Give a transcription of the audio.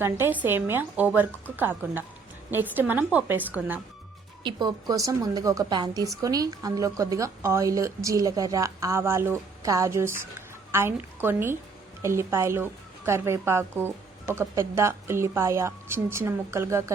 ఎందుకంటే సేమియా over cook కాకుండా. నెక్స్ట్ మనం పోపు వేసుకుందాం. ఈ పోపు కోసం ముందుగా ఒక ప్యాన్ తీసుకొని అందులో కొద్దిగా ఆయిల్, జీలకర్ర, ఆవాలు, కాజూస్ అండ్ కొన్ని ఎల్లిపాయలు, కరివేపాకు, ఒక పెద్ద ఉల్లిపాయ చిన్న చిన్న ముక్కలుగా.